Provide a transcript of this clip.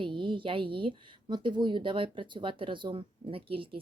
І я її мотивую, давай працювати разом на кількість.